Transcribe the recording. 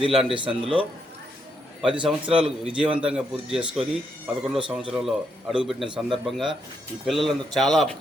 లాంటి సందులో 10 సంవత్సరాలు విజయవంతంగా పూర్తి చేసుకొని 11వ సంవత్సరంలో అడుగుపెట్టిన సందర్భంగా ఈ పిల్లలందరూ చాలా.